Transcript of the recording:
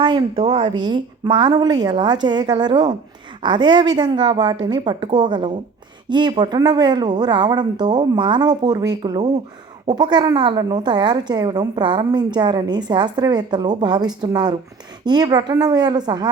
సహాయంతో అవి మానవులు ఎలా చేయగలరో అదే విధంగా వాటిని పట్టుకోగలవు. ఈ బొటనవేలు రావడంతో మానవ పూర్వీకులు ఉపకరణాలను తయారు చేయడం ప్రారంభించారని శాస్త్రవేత్తలు భావిస్తున్నారు. ఈ బ్రొటనవేలు.